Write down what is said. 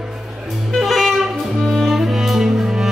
(no speech)